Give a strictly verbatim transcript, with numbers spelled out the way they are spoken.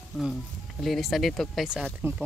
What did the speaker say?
Hmm. Malinis na dito guys sa ating.